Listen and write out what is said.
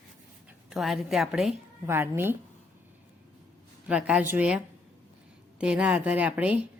તો આ રીતે આપણે વાળની પ્રકાર જોયા. તેના આધારે આપણે